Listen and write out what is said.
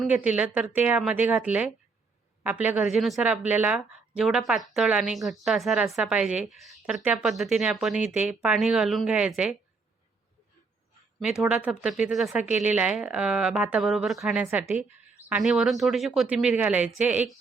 घेतलेलं तर ते यामध्ये घातलं आहे. आपल्या गरजेनुसार आपल्याला जेवढा पातळ आणि घट्ट असा रस्सा पाहिजे तर त्या पद्धतीने आपण इथे पाणी घालून घ्यायचं आहे. मी थोडा थपथपीतच असा केलेला आहे भाताबरोबर खाण्यासाठी. आणि वरून थोडीशी कोथिंबीर घालायची. एक.